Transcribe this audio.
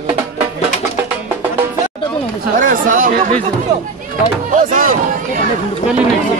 अरे साहब, ओ साहब।